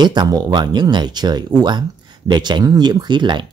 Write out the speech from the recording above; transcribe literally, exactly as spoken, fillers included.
Tảo mộ vào những ngày trời u ám để tránh nhiễm khí lạnh.